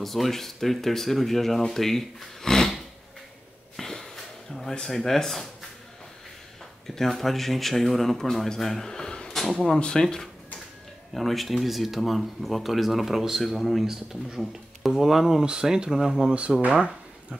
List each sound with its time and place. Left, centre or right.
0.0 s speech: centre
3.7 s snort: centre
4.8 s speech: centre
7.0 s speech: centre
8.8 s a sound: centre
9.3 s speech: centre
9.8 s speech: centre
11.1 s speech: centre
16.7 s a sound: right